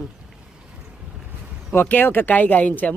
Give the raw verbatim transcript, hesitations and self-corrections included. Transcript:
ఒకే ఒక కాయ కాయించాము.